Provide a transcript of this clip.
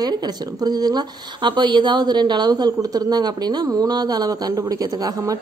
கிடச்சிடும். புரிஞ்சுதுங்களா? அப்போ ஏதாவது ரெண்டு அளவுகள் கொடுத்துருந்தாங்க அப்படின்னா மூணாவது அளவை கண்டுபிடிக்கிறதுக்காக மட்டும்.